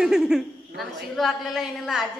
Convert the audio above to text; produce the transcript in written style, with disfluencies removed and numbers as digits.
ನನಗೆ ಶೀಲು ಹಾಕ್ಲಿಲ್ಲ ಏನಿಲ್ಲ ಅಜ್ಜಿ.